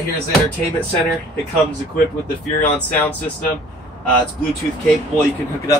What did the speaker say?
Here's the entertainment center. It comes equipped with the Furrion sound system. It's Bluetooth capable. You can hook it up